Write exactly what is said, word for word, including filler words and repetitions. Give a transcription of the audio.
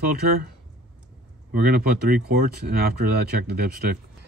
Filter, we're gonna put three quarts, and after that check the dipstick.